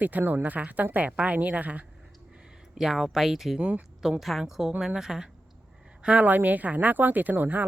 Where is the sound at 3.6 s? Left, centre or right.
Centre.